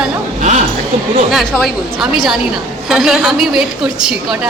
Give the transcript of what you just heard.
হ্যাঁ, একদম পুরো। না, সবাই বলছে। আমি জানি না, আমি ওয়েট করছি কটা।